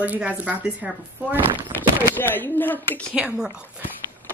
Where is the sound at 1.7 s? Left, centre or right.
Left.